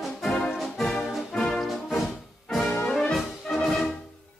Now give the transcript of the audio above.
(no speech)